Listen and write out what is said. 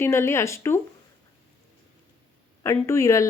ಹಿಟ್ಟಿನಲ್ಲಿ ಅಷ್ಟು ಅಂಟು ಇರಲ್ಲ.